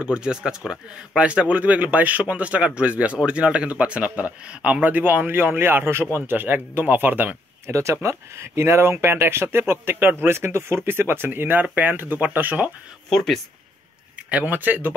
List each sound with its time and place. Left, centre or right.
0.0 s a man's voice: centre
4.8 s speech: right
6.3 s speech: right
7.6 s speech: right
13.1 s speech: centre
14.1 s speech: right